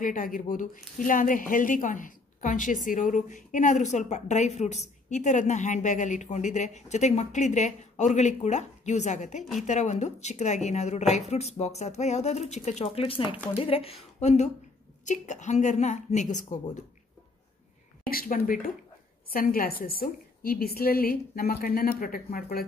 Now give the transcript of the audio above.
ಆಗಿರ್ಬೋದು, ಇಲ್ಲ ಅಂದರೆ ಹೆಲ್ದಿ ಕಾನ್ಷಿಯಸ್ ಇರೋರು ಏನಾದರೂ ಸ್ವಲ್ಪ ಡ್ರೈ ಫ್ರೂಟ್ಸ್ ಈ ಥರದನ್ನ ಹ್ಯಾಂಡ್ ಬ್ಯಾಗಲ್ಲಿ ಇಟ್ಕೊಂಡಿದ್ರೆ, ಜೊತೆಗೆ ಮಕ್ಕಳಿದ್ರೆ ಅವ್ರುಗಳಿಗೆ ಕೂಡ ಯೂಸ್ ಆಗುತ್ತೆ. ಈ ಥರ ಒಂದು ಚಿಕ್ಕದಾಗಿ ಏನಾದರೂ dry fruits box ಅಥವಾ ಯಾವುದಾದ್ರೂ ಚಿಕ್ಕ ಚಾಕ್ಲೇಟ್ಸ್ನ ಇಟ್ಕೊಂಡಿದ್ರೆ ಒಂದು ಚಿಕ್ಕ ಹಂಗರ್ನ ನೀಗಿಸ್ಕೋಬೋದು. ನೆಕ್ಸ್ಟ್ ಬಂದುಬಿಟ್ಟು ಸನ್ ಗ್ಲಾಸಸ್ಸು. ಈ ಬಿಸಿಲಲ್ಲಿ ನಮ್ಮ ಕಣ್ಣನ್ನು ಪ್ರೊಟೆಕ್ಟ್ ಮಾಡ್ಕೊಳ್ಳೋಕೆ.